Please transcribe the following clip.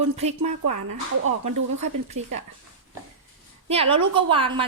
นพริกมากกว่านะ เอาออกมันดูไม่ค่อยเป็นพริกอะ่ะ เนี่ยแล้วลูกก็วางมัน